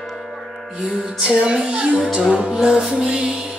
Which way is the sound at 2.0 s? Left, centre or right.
Centre.